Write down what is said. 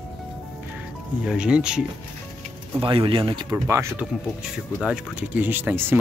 E a gente vai olhando aqui por baixo, eu tô com um pouco de dificuldade porque aqui a gente tá em cima.